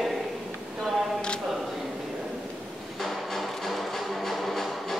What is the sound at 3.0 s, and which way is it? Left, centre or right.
Music, centre.